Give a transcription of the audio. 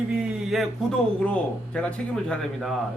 TV의 구독으로 제가 책임을 져야 됩니다.